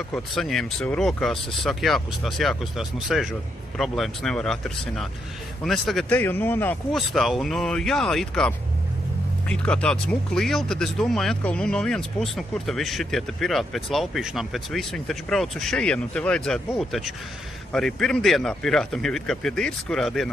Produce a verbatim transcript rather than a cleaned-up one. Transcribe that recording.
Sakot, saņēmu sev rokās, es saku, jākustās, jākustās, nu sēžot, problēmas nevar atrisināt. Un es tagad eju un nonāku ostā, un nu, jā, it kā, it kā tāda smuka liela, tad es domāju atkal, nu, no vienas puses, nu, kur te visi šitie te pirāti pēc laupīšanām, pēc visu, viņi taču brauc uz šejienu, nu, te vajadzētu būt taču. Arī pirmdienā pirātam jau it kā pie dirs, kurā dienā.